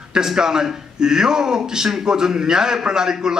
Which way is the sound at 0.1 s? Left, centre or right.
Centre.